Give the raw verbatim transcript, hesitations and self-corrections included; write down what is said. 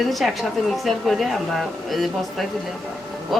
জিনিস একসাথে মিক্সার করে আমরা এই বস্তায় তুলে।